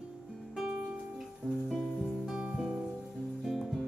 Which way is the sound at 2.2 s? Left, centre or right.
Centre.